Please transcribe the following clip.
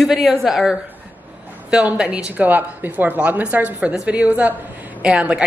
Two videos that are filmed that need to go up before Vlogmas starts, before this video is up, and like I